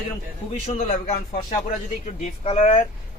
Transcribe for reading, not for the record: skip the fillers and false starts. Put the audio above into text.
খুবই সুন্দর লাগবে, কারণ ফর্সা আপুরা যদি একটু ডিপ কালারের।